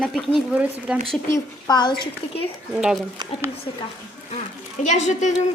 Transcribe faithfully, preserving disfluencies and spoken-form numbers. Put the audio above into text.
На пікнік беруть собі там ще пів паличок таких, Добре. а пів сирка. А. Я ж ти.